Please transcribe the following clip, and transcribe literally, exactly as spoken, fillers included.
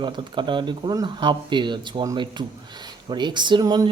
অর্থাৎ কাটাকাটি করুন, হাফ পেয়ে যাচ্ছে, one by two. এবার এক্সের মান।